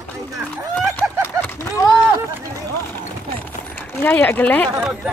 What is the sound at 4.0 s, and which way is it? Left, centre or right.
Speech, left.